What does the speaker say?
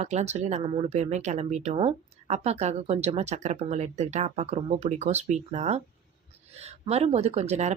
பார்க்கலான்னு சொல்லி நாங்கள் 3 பேருமே கிளம்பிட்டோம். அப்பாக்காக கொஞ்சமாக சக்கரை பொங்கல் எடுத்துக்கிட்டேன். அப்பாவுக்கு ரொம்ப பிடிக்கும் ஸ்வீட்னா. வரும்போது கொஞ்ச நேரம்.